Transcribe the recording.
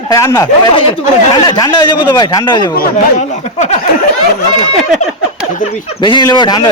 আর না, ঠান্ডা ঠান্ডা হয়ে যাবো তো ভাই, ঠান্ডা হয়ে যাবো। বেশি নিলে পরে ঠান্ডা।